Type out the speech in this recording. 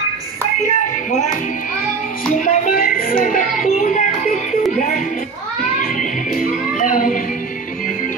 Sayawan, sumabay sa takbo ng tugtugan. Hello.